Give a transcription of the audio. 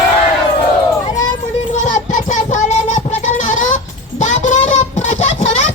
अरे, मुलींवर अत्याचार झालेल्या प्रकरणाला दाबणाऱ्या प्रशासनात.